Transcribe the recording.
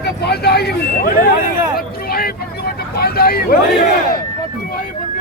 பால்தாயில் 10 ரூபாய் பங்கு போட்ட பால்தாயில் 10 ரூபாய் பங்கு.